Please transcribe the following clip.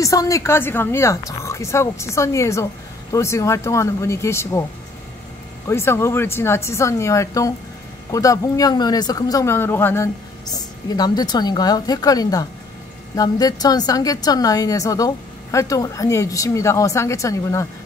치선리까지 갑니다. 저기 사곡 치선리에서 또 지금 활동하는 분이 계시고, 의성읍을 지나 치선리 활동, 고다 봉양면에서 금성면으로 가는 이게 남대천인가요? 헷갈린다. 남대천 쌍계천 라인에서도 활동을 많이 해주십니다. 쌍계천이구나.